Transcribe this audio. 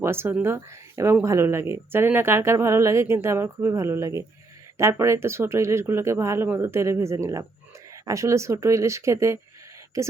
পছন্দ এবং ভালো লাগে। জানি না কার কার ভালো লাগে, কিন্তু আমার খুবই ভালো লাগে। তারপরে তো ছোটো ইলিশগুলোকে ভালো মতো তেলে ভেজে নিলাম। আসলে ছোটো ইলিশ খেতে কিছু।